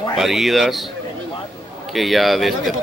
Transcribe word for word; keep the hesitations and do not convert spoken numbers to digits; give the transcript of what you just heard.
Paridas, que ya de este.